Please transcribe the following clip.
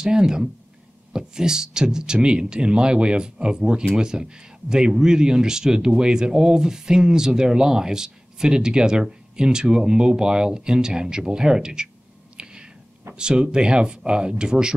Them, but this, to me, in my way of working with them, they really understood the way that all the things of their lives fitted together into a mobile, intangible heritage. So they have diverse